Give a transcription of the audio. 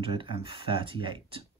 138.